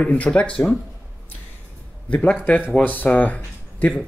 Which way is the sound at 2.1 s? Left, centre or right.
Centre.